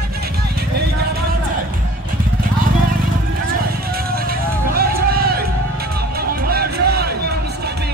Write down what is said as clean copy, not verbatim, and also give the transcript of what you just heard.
এই।